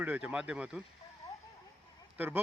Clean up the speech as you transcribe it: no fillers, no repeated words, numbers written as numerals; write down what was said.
व्हिडिओच्या माध्यमातून. तर.